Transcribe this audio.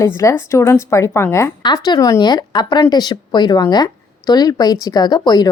காலேஜில் ஸ்டூடெண்ட்ஸ் படிப்பாங்க. After one year apprenticeship போயிடுவாங்க, தொழில் பயிற்சிக்காக போயிடுவாங்க.